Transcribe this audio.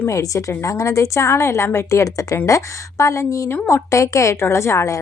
മേടിച്ചിട്ടുണ്ട്. അങ്ങനെ ദേ ചാളയെല്ലാം വെട്ടിയെടുത്തിട്ടുണ്ട്. പലഞ്ഞീനും മുട്ടയൊക്കെ ആയിട്ടുള്ള ചാള.